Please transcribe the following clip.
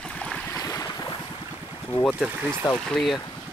Water crystal clear.